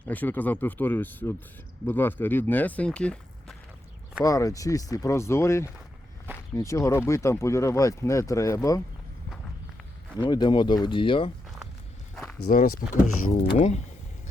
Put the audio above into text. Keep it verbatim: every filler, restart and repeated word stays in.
Якщо я казав, повторюсь, от, будь ласка, ріднесенькі. Фари чисті, прозорі. Нічого робити там, полірувати не треба. Ну, йдемо до водія. Зараз покажу.